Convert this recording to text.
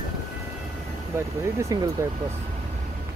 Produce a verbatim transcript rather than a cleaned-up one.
బయటకు. ఇది single type bus.